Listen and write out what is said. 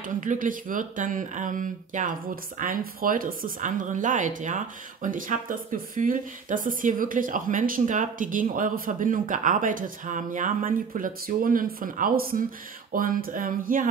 Und glücklich wird, dann, ja, wo es einen freut, ist es anderen leid, ja. Und ich habe das Gefühl, dass es hier wirklich auch Menschen gab, die gegen eure Verbindung gearbeitet haben, ja, Manipulationen von außen. Und hier